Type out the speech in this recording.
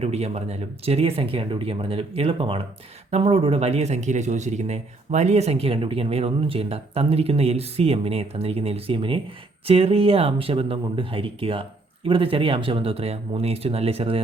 കണ്ടുപിടിക്കാൻ പറഞ്ഞാലും ചെറിയ സംഖ്യ കണ്ടുപിടിക്കാൻ പറഞ്ഞാലും എളുപ്പമാണ്. നമ്മളോടുകൂടെ വലിയ സംഖ്യയിലെ ചോദിച്ചിരിക്കുന്നത്. വലിയ സംഖ്യ കണ്ടുപിടിക്കാൻ വേറെ ഒന്നും ചെയ്യേണ്ട. തന്നിരിക്കുന്ന LCM-നെ ചെറിയ അംശബന്ധം കൊണ്ട് ഹരിക്കുക. ഇവിടുത്തെ ചെറിയ അംശബന്ധം എത്രയാണ്? 3:4 ചെറുത്.